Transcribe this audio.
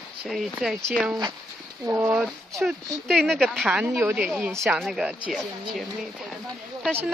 所以再见，我就对那个潭有点印象，那个姐妹潭，但是。